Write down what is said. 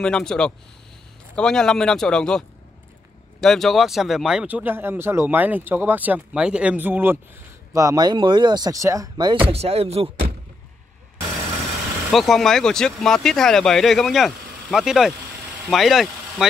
55 triệu đồng. Các bác nhá, 55 triệu đồng thôi. Đây em cho các bác xem về máy một chút nhá. Em sẽ lổ máy lên cho các bác xem. Máy thì êm du luôn. Và máy mới sạch sẽ, máy sạch sẽ êm du. Vâng, khoang máy của chiếc Matiz 207 đây các bác nhá. Matiz đây. Máy đây, máy.